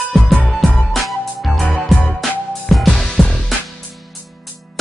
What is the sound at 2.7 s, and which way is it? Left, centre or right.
Music, centre.